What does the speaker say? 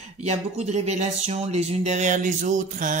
Il y a beaucoup de révélations les unes derrière les autres, hein.